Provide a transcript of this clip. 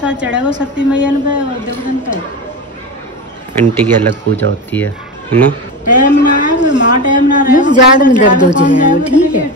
चढ़ेगा सती मैया पे और देवगन पे। आंटी की अलग पूजा होती है ना? टाइम ना है, माँ टाइम ना रहे। जाड़ में दर्द हो जाएगा, ठीक है।